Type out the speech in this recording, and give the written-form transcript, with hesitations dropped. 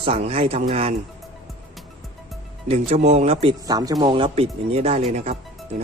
สั่งให้ทำงาน 1 ชั่วโมงแล้วปิด 3 ชั่วโมงแล้วปิดอย่างนี้ได้เลยนะครับ